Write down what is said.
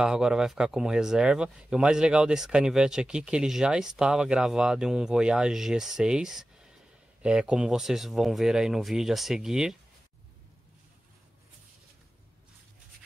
Carro agora vai ficar como reserva. E o mais legal desse canivete aqui é que ele já estava gravado em um Voyage G6, como vocês vão ver aí no vídeo a seguir.